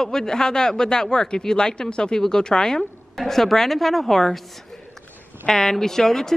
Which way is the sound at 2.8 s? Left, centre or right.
Centre.